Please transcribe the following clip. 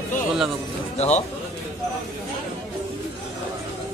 দেখো।